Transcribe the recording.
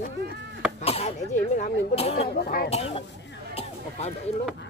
Khai để gì mới làm mình báu đảy. Khỏi đảy lố.